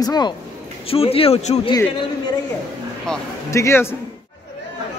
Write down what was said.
Samo, चूतिए हो, चूतिए। Channel भी मेरा ही है। हाँ, ঠিকই আছে।